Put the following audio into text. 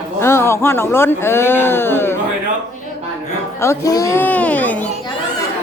เออ ออกฮ้อนออกล้น เออ โอเค